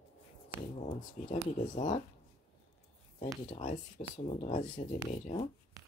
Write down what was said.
Sehen wir uns wieder, wie gesagt, wenn die 30 bis 35 cm.